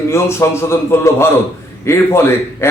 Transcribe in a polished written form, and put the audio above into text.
নিয়ম সংশোধন করল ভারত। এর ফলে।